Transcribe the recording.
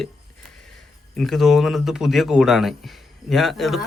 എനിക്ക് തോന്നുന്നത് പുതിയ കൂടാണ്. ഞാൻ ഇത്.